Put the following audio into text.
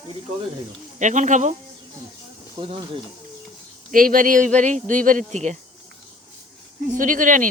এখন খাবো। এই বাড়ি ওই বাড়ি দুই বাড়ির থেকে চুরি করে আনি।